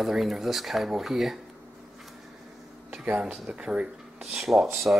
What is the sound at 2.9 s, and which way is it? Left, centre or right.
Speech, centre.